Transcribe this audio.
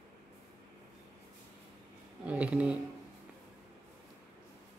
এইখিনি।